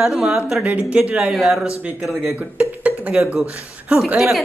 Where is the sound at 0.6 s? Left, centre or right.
Centre.